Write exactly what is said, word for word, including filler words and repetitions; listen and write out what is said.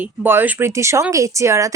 বয়স বৃদ্ধির সঙ্গে চেহারাতে।